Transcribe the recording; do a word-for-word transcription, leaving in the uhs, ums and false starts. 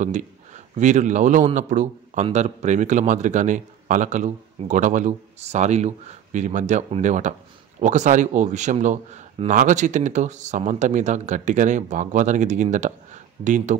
ఉంది. వీరు లవ్లో ఉన్నప్పుడు అందరు ప్రేమికుల మాదిరిగానే అలకలు, గొడవలు, సారీలు వీరి మధ్య ఉండేవట. ఒకసారి ఓ విషయంలో నాగచైతన్యతో సమంత మీద గట్టిగానే వాగ్వాదానికి దిగిందట. దీంతో.